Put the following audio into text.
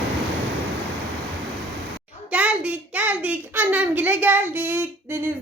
Geldik geldik. Annemgile geldik. Deniz.